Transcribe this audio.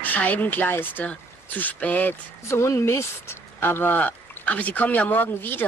Scheibenkleister. Zu spät. So ein Mist. Aber sie kommen ja morgen wieder.